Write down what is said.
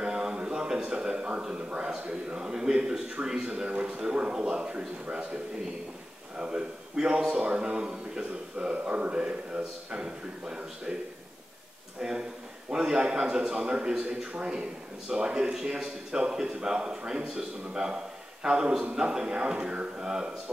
There's all kinds of stuff that aren't in Nebraska, you know. I mean, there's trees in there, which there weren't a whole lot of trees in Nebraska, if any. But we also are known because of Arbor Day as kind of a tree planter state. And one of the icons that's on there is a train. And so I get a chance to tell kids about the train system, about how there was nothing out here as far